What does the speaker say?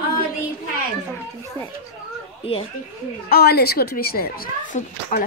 Yeah. Oh, and it's got to be snipped. I left.